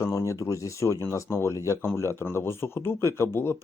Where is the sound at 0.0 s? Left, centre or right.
Left.